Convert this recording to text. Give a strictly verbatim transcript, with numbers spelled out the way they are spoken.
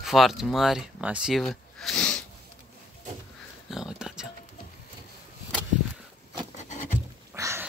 Foarte mare, masivă. Ia uitați-o.